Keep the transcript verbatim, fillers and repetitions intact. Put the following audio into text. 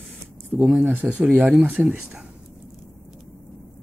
ちょっとごめんなさい、それやりませんでした。